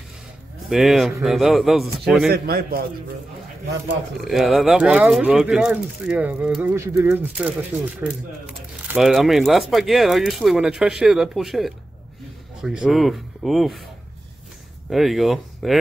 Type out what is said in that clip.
Damn, that was disappointing. Should have saved my box, bro. My box was Yeah, that box was broken. Yeah, I wish you did ours. Yeah, I wish you did yours instead. That shit was crazy. But I mean, last pack, yeah. I usually when I try shit, I pull shit. So you said, Oof, oof. There you go. There.